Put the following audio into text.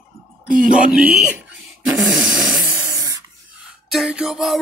NANI? Take over.